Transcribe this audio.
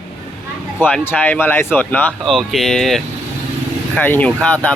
ขวัญชัยมาลัยสดเนาะโอเค ใครหิวข้าวตาม